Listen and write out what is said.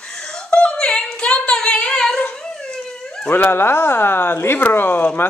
Oh, me encanta leer. ¡Ulala! ¡Libro!